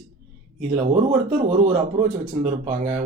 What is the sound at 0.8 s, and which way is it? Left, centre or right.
Speech, right.